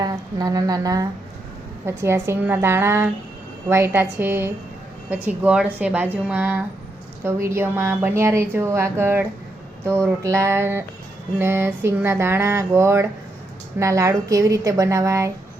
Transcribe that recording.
નાના નાના. પછી આ સિંગના દાણા વાયટા છે, પછી ગોળ છે બાજુમાં. તો વિડીયોમાં બન્યા રહેજો આગળ. તો રોટલા ને સિંગના દાણા, ગોળના લાડુ કેવી રીતે બનાવાય.